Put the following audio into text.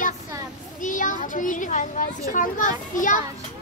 Siyah tüylü. Kanka siyah.